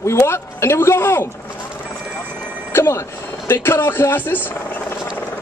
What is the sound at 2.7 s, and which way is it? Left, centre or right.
Reversing beeps, left.